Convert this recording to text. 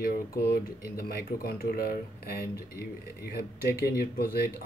Your code in the microcontroller and you have taken your project.